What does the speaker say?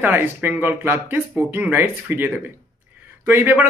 তারা ইস্টবেঙ্গল ক্লাবকে sporting rights ফিরিয়ে দেবে। তো এই ব্যাপারে।